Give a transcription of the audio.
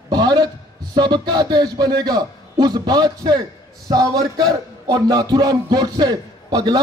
भारत सबका देश बनेगा। उस बात से सावरकर और नाथूराम गोडसे पगला।